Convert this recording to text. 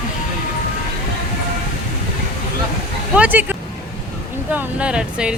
పోచి ఇంకా ఉన్నారు అటు సైడ్.